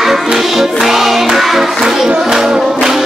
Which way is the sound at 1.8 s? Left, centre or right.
Centre.